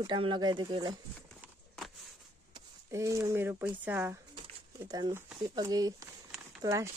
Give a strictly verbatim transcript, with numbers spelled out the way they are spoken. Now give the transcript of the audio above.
खुट्टामा लगाइदिएको यसलाई। ए यो मेरो पैसा यता अघि प्लास्टिक।